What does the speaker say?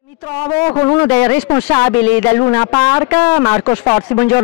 Mi trovo con uno dei responsabili del Luna Park, Marco Sforzi. Buongiorno.